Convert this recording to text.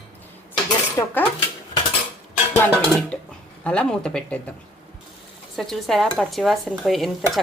So just ఒక 1 minute అలా మూత పెట్టేద్దాం. సో చూసారా పచ్చివాసన పోయి ఎంత.